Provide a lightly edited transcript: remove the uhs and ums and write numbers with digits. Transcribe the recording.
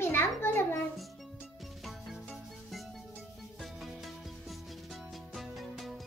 Men ham bo'laman.